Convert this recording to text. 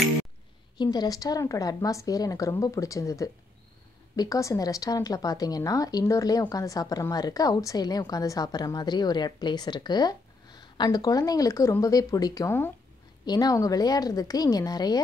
இந்த ரெஸ்டாரண்ட்டோட அட்மாஸ்பியர் எனக்கு ரொம்ப பிடிச்சிருந்தது. Because இந்த ரெஸ்டாரண்ட்டில் பார்த்தீங்கன்னா இன்டோர்லேயும் உட்காந்து சாப்பிட்ற மாதிரி இருக்குது, அவுட் சைட்லேயும் உட்காந்து சாப்பிட்ற மாதிரி ஒரு பிளேஸ் இருக்குது. அண்டு குழந்தைங்களுக்கு ரொம்பவே பிடிக்கும். ஏன்னா அவங்க விளையாடுறதுக்கு இங்கே நிறைய.